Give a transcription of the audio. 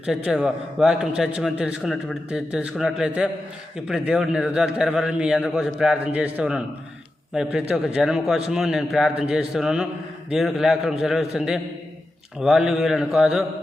వాక్యం సత్యమని తెలుసుకున్నట్లయితే ఇప్పుడు దేవుడిని హృదయాలు తెరవాలని మీ అందరి కోసం ప్రార్థన చేస్తూ ఉన్నాను. మరి ప్రతి ఒక్క జనం కోసము నేను ప్రార్థన చేస్తున్నాను. దేవునికి లేఖనం సెలవిస్తుంది, వాళ్ళు వీళ్ళని కాదు.